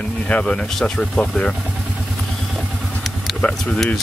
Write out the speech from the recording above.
And you have an accessory plug there. Go back through these.